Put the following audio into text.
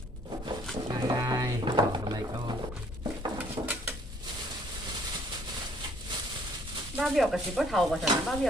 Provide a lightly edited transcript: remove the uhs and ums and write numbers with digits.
ง่ายๆเขาทำอะไรก็ บ้าเบี้ยวกับสิบ่เฒ่าบ่ซั่นนะบ้าเบี้ยว